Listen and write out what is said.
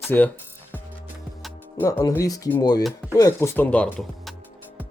На англійській мові. Ну, як по стандарту.